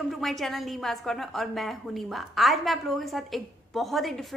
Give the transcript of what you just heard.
To my channel Neema's corner और मैं हूं नीमा। आज मैं आप लोगों के साथ एक बहुत ही डिफरेंट